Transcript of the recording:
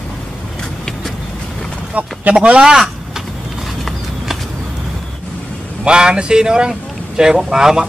Sok, cebok heula. Mana sih ini orang? Cebok lama.